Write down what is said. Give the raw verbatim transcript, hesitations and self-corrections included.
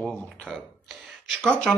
Ժողովուրդը։ Չկա։